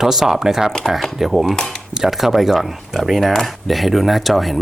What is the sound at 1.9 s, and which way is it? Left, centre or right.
Speech, centre.